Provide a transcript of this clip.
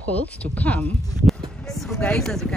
Poles to come. So guys, as you can